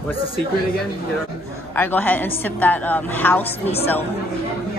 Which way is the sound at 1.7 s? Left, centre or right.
Centre.